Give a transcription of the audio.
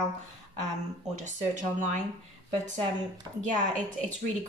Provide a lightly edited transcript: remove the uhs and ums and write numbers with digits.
Or just search online. But yeah, it's really